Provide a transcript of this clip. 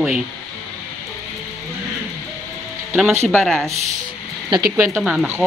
Eh. Ito naman si Baras. Nagkikwento mama ko.